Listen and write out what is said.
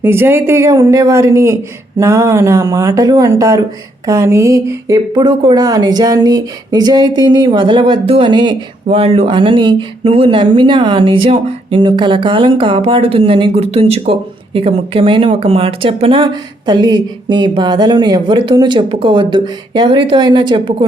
నిజాయితీగా ఉండేవారిని నా నా మాటలు అంటారు. కానీ ఎప్పుడూ కూడా ఆ నిజాన్ని, నిజాయితీని వదలవద్దు అనే వాళ్ళు అనని నువ్వు నమ్మిన ఆ నిజం నిన్ను కలకాలం కాపాడుతుందని గుర్తుంచుకో. ఇక ముఖ్యమైన ఒక మాట చెప్పనా తల్లి, నీ బాధలను ఎవరితోనూ చెప్పుకోవద్దు. ఎవరితో అయినా.